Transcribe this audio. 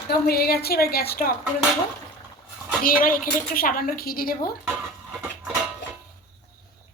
একদম হয়ে গেছে, এবার গ্যাসটা অফ করে দেবো। দিয়ে এবার এখানে একটু সামান্য ঘি দিয়ে দেবো।